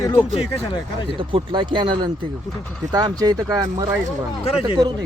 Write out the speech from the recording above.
लोक. कशाला करायचे? तिथं फुटलाय कॅनल आणि ते तिथं आमच्या इथं काय मरायचं बा आम्ही. तिथं करू नये.